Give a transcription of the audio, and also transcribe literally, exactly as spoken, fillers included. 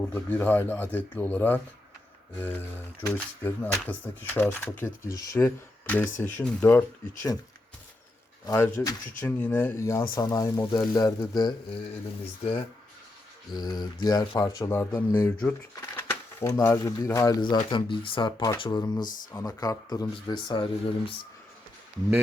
Burada bir hayli adetli olarak e, joysticklerin arkasındaki şarj soket girişi PlayStation dört için. Ayrıca üç için yine yan sanayi modellerde de e, elimizde e, diğer parçalarda mevcut. Onun harici bir hayli zaten bilgisayar parçalarımız, anakartlarımız vesairelerimiz.